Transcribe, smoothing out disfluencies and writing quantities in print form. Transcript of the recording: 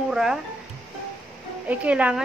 Mura, eh kailangan.